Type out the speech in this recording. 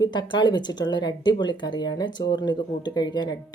തക്കാളി വെച്ചിട്ടുള്ള ഒരു അടിപൊളി കറിയാണ്. ചോറിന് ഇത് കൂട്ടി കഴിക്കാൻ.